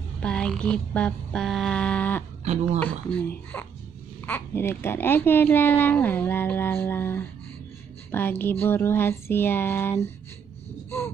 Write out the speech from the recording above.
Pagi, Bapak. Aduh, apa? Nih. Dekat aja la la la la la la. Pagi, boru hasian.